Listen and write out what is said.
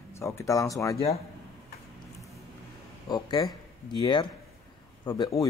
So, kita langsung aja. Oke, Dier, Robert.